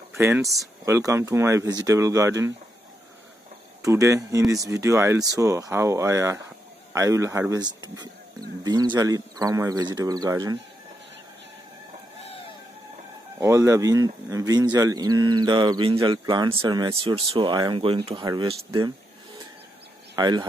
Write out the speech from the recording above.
Friends, welcome to my vegetable garden. Today in this video I will show how I will harvest brinjal from my vegetable garden. All the brinjal in the brinjal plants are mature, so I am going to harvest them. I will